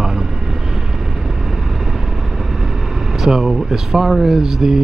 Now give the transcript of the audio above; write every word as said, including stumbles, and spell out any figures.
Bottom. So as far as the